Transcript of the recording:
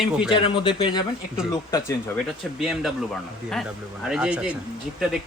Same ফিচারের মধ্যে পেয়ে যাবেন, একটু লুকটা চেঞ্জ হবে। এটা হচ্ছে BMW burner. হ্যাঁ, আর এই যে ঝিকটা দেখতে।